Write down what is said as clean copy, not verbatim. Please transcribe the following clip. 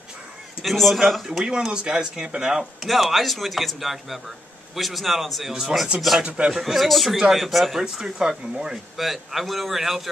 You woke up. Were you one of those guys camping out? No, I just went to get some Dr. Pepper, which was not on sale. You just wanted some Dr. Pepper. I want some Dr. Pepper. It's 3 o'clock in the morning. But I went over and helped her.